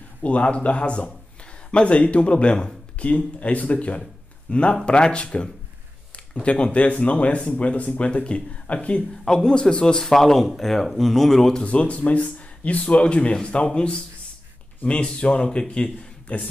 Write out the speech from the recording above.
O lado da razão. Mas aí tem um problema, que é isso daqui, olha. Na prática, o que acontece não é 50-50 aqui. Aqui, algumas pessoas falam um número, outros outros, mas isso é o de menos, tá? Alguns mencionam que aqui é